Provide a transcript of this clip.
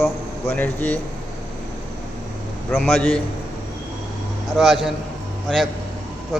গণেশজি, ব্রহ্মাজি আরও আছেন অনেক।